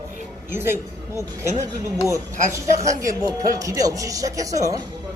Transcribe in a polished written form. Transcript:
인생 뭐 걔네들도 뭐 다 시작한 게 뭐 별 기대 없이 시작했어.